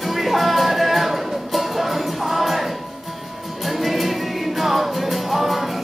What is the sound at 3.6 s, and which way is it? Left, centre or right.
Music, centre.